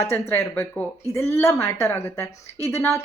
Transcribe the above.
ಸ್ವಾತಂತ್ರ್ಯ ಇರಬೇಕು, ಇದೆಲ್ಲ ಮ್ಯಾಟರ್ ಆಗುತ್ತೆ. ಇದನ್ನು.